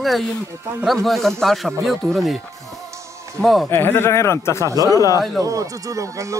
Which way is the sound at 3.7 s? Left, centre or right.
Left.